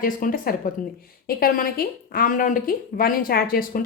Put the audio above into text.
చేసుకుంటే సరిపోతుంది. ఇక్కడ మనకి ఆర్మ్ రౌండ్కి 1 ఇంచ్ యాడ్ చేసుకుంటే.